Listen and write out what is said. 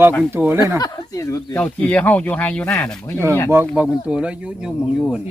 บอกเป็นตัวเลยเนาะ เจ้าที่เฮาอยู่ไฮ่อยู่นานั่นบ่อยู่เฮียน บอกเป็นตัวเลย อยู่หม่องอยู่นั่น